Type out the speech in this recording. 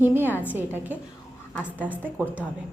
ধিমে আছে এটাকে আস্তে আস্তে করতে হবে।